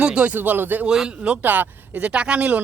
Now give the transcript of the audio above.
মুগ্ধ হয়েছে বলো যে ওই লোকটা এই যে টাকা নিল।